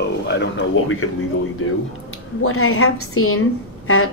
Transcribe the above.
I don't know what we could legally do. What I have seen at